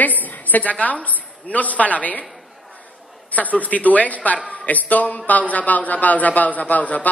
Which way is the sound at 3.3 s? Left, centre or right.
Left.